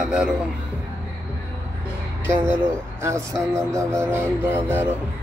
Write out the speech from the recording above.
Vero. Kendero, aslanlar da vero.